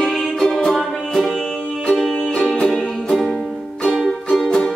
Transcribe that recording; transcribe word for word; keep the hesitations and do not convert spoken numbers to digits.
A mim.